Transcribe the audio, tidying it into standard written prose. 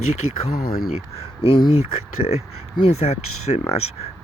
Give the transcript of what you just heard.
Dziki koń i nikt nie zatrzymasz.